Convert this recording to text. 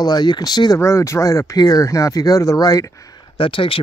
You can see the roads right up here. Now, if you go to the right, that takes you